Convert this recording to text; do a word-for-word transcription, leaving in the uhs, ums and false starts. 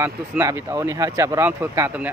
បានទស្សនាវីដេអូនេះហើយចាប់អារម្មណ៍ធ្វើការទំនាក់។